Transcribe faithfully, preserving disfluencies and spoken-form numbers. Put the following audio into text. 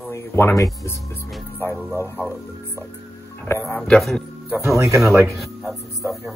Want to make use of this mirror because I love how it looks like. And I'm definitely, definitely gonna like add some stuff here.